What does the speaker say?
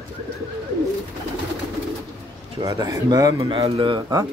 شو هذا حمام مع ها؟